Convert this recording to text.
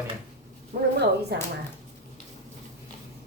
เนี่ย มึงนึกว่าเอาอีสังมา